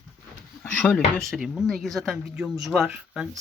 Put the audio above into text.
Şöyle göstereyim. Bununla ilgili zaten videomuz var. Ben